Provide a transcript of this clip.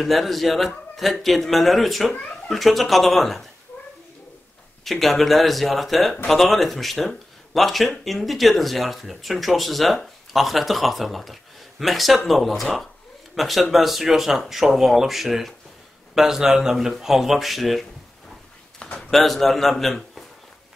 Qəbirləri ziyarətə getmələri üçün ilk öncə qadağan elədi. Ki, qəbirləri ziyarətə qadağan etmişdim, lakin indi gedin ziyarət edin. Çünki o sizə axirəti xatırladır. Məqsəd nə olacaq? Məqsəd bəzisi görsən şorğoğalı bişirir, bəziləri nə bilim halva bişirir, bəziləri nə bilim.